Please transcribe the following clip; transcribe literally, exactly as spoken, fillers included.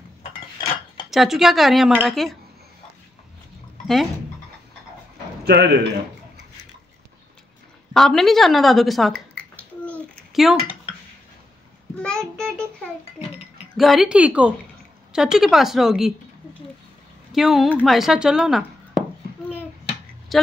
चाचू क्या कर रहे हैं हमारा के हैं? चाय दे रहे हैं। आपने नहीं जाना दादू के साथ? नहीं। क्यों? मैं गाड़ी ठीक हो, चाचू के पास रहोगी? क्यों, हमारे साथ चलो ना। नहीं। चल।